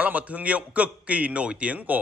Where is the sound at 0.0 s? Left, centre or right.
Right.